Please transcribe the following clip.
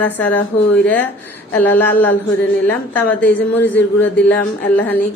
সারা হইরে এলা লাল লাল হইরে নিলাম। তা বাদে এই যে মরিচের গুঁড়া দিলাম এলাহানি।